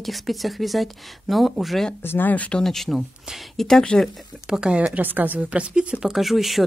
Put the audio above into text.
Этих спицах вязать, но уже знаю, что начну. И также, пока я рассказываю про спицы, покажу еще.